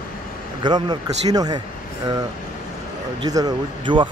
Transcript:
Governor casino है जिधर जुआ।